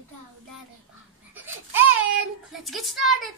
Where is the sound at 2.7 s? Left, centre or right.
Centre.